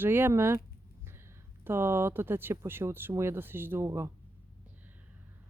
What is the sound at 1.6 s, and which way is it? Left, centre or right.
Speech, right.